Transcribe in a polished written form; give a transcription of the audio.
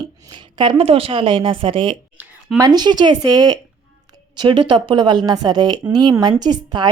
కర్మదోషాలైనా సరే, మనిషి చేసే చెడు తప్పుల వలన సరే, నీ మంచి స్థాయి.